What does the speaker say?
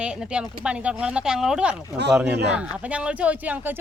എന്നിട്ട് നമുക്ക് പണി തുടങ്ങണം എന്നൊക്കെ ഞങ്ങളോട് പറഞ്ഞു. പറഞ്ഞില്ലേ? അപ്പൊ ഞങ്ങൾ ചോദിച്ചു, ഞങ്ങൾക്ക്.